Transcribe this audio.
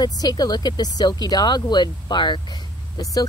Let's take a look at the silky dogwood bark. The